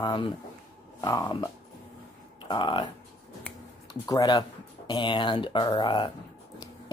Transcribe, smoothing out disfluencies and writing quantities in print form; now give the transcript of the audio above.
Greta and